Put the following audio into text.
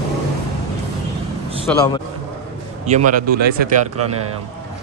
सलाम। ये हमारा दूल्हा, इसे तैयार कराने आए हम।